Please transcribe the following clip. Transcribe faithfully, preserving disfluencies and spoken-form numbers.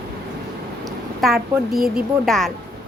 তারপর দিয়ে দিব ডাল।